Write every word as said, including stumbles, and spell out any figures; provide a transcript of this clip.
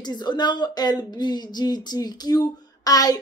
It is now L G B T Q I.